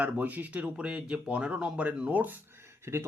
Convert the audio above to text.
বৈশিষ্ট্যের উপরে যে 15 নম্বরের নোটস সেটি।